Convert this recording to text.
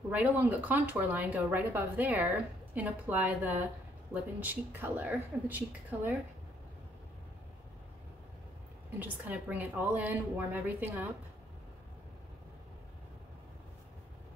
Right along the contour line, go right above there and apply the lip and cheek color, or the cheek color. And just kind of bring it all in, warm everything up.